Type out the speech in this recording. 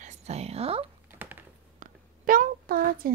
알았어요. 뿅 떨어지는.